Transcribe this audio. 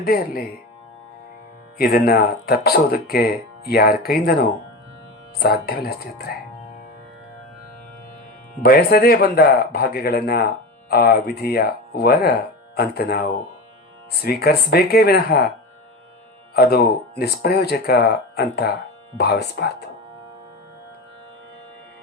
ಇರಲಿ, ಇದನ್ನು ತಪ್ಪಿಸೋದಕ್ಕೆ ಯಾರ ಕೈಯಿಂದನೂ ಸಾಧ್ಯವಿಲ್ಲ ಸ್ನೇಹಿತರೆ. ಬಯಸದೇ ಬಂದ ಭಾಗ್ಯಗಳನ್ನು ಆ ವಿಧಿಯ ವರ ಅಂತ ನಾವು ಸ್ವೀಕರಿಸಬೇಕೇ ವಿನಃ ಅದು ನಿಷ್ಪ್ರಯೋಜಕ ಅಂತ ಭಾವಿಸಬಾರ್ದು.